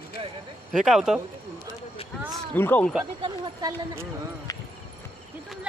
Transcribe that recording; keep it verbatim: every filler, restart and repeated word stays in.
हे काय होतं? उल्का उल्का. कमी कमी होत चाललं ना तिथून.